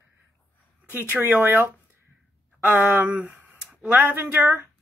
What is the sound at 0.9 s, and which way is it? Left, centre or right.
Speech, right.